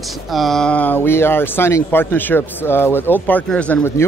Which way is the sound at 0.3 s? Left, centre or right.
Centre.